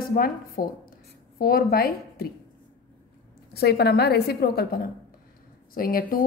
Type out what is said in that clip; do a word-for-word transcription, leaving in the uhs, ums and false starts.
One four four by three. So இப்போ நம்ம reciprocal பண்ணணும். ஸோ இங்கே டூ.